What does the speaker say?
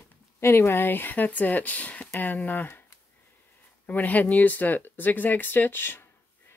Anyway, that's it. And I went ahead and used a zigzag stitch.